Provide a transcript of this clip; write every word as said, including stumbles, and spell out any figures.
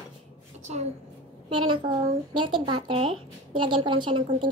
At siya, meron akong melted butter. Nilagyan ko lang siya ng kunting